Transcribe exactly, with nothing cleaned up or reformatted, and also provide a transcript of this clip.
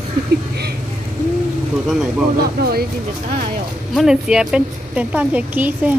ตัวท่านไหนบอกนะ มันเลยเสียเป็นเป็นตอนจะกี้ซิ.